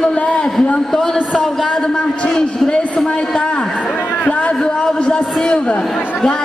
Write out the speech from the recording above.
Leve, Antônio Salgado Martins, Grace Maitá, Flávio Alves da Silva,